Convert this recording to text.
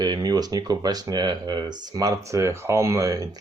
miłośników właśnie smart home,